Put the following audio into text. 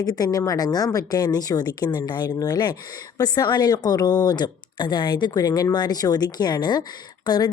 തന്നെ മടങ്ങാൻ പറ്റുക എന്ന് ചോദിക്കുന്നുണ്ടായിരുന്നു അല്ലേ? അപ്പോൾ സഅലൽ ഖുറൂദ്, അതായത് കുരങ്ങന്മാർ ചോദിക്കുകയാണ്.